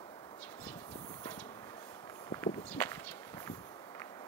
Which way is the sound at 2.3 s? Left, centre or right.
Centre.